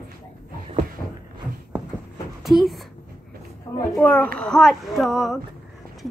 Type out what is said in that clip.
Teeth or a hot dog.